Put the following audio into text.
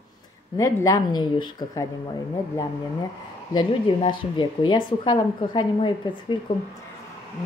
Nie dla mnie już, kochani moi, nie dla mnie, nie dla ludzi w naszym wieku. Ja słuchałam, kochani moi, przed chwilką.